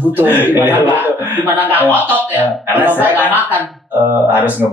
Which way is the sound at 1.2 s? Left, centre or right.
Right.